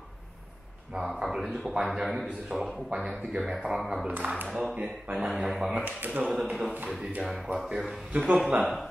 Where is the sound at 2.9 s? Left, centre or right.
Right.